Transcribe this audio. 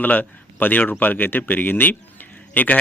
117 రూపాయలకైతే పెరిగింది. ఇక.